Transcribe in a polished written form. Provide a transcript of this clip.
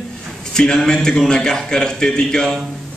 Finalmente con una cáscara estética.